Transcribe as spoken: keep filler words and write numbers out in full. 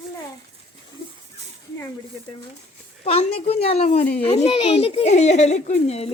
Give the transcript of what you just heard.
ഞാൻ പിടിക്കട്ടെ അമ്മ? പന്നിക്കുഞ്ഞല്ല മോനെ, എലിക്കുഞ്ഞ്, എലിക്കുഞ്ഞ്.